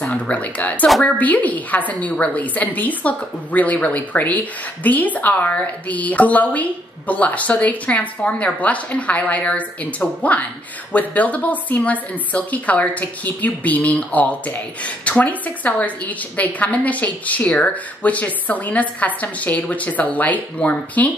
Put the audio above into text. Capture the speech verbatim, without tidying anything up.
Sound really good. So Rare Beauty has a new release, and these look really, really pretty. These are the Glowy Blush. So they've transformed their blush and highlighters into one with buildable, seamless, and silky color to keep you beaming all day. twenty-six dollars each. They come in the shade Cheer, which is Selena's custom shade, which is a light, warm pink.